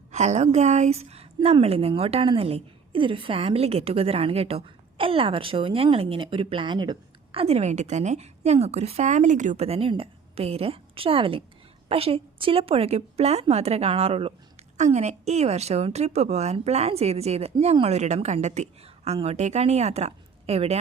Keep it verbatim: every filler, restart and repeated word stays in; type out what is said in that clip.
Hello guys, നമ്മളിന്ന് എങ്ങോട്ടാണെന്നല്ലേ? ഇതൊരു family get together ആണ് കേട്ടോ. എല്ലാ വർഷവും ഞങ്ങളിങ്ങനെ ഒരു പ്ലാൻ ഇടും. അതിനുവേണ്ടി തന്നെ ഞങ്ങൾക്കൊരു ഫാമിലി ഗ്രൂപ്പ് തന്നെയുണ്ട്. പേര് ട്രാവലിംഗ്. പക്ഷേ ചിലപ്പോഴൊക്കെ പ്ലാൻ മാത്രമേ കാണാറുള്ളൂ. അങ്ങനെ ഈ വർഷവും ട്രിപ്പ് പോകാൻ പ്ലാൻ ചെയ്ത് ചെയ്ത് ഞങ്ങളൊരിടം കണ്ടെത്തി. അങ്ങോട്ടേക്കാണ് ഈ യാത്ര. എവിടെയാണ്?